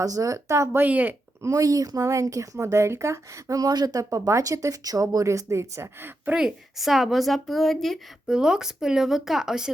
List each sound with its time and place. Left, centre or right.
0.0 s speech: right
0.8 s speech: right
1.4 s speech: right
3.7 s speech: right
6.3 s speech: centre
8.3 s speech: centre